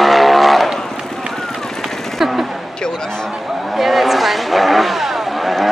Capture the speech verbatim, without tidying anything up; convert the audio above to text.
Killed us. Yeah, that's fine.